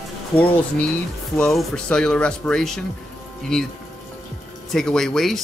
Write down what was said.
Corals need flow for cellular respiration. You need to take away waste.